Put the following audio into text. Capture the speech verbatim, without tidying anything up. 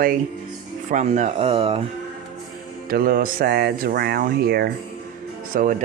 Away from the uh the little sides around here so it